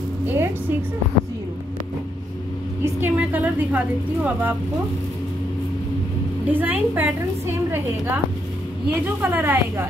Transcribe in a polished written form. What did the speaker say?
860। इसके मैं कलर दिखा देती हूँ अब आपको। Design pattern same रहेगा। ये जो कलर आएगा।